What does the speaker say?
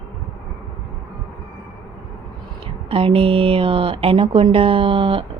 आणि ॲनाकोंडा.